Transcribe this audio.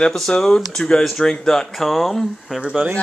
Episode, twoguysdrink.com, everybody.